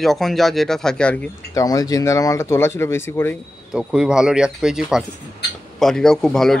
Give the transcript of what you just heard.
যখন যা যেটা থাকে আর কি। তো আমাদের জিন্দালা মালটা তোলা ছিল বেশি করেই, তো খুবই ভালো রিয়াক্ট পেয়েছি, পার্টিটাও খুব ভালো।